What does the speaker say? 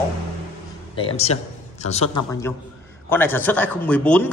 Để em xem sản xuất năm bao nhiêu. Con này sản xuất 2014.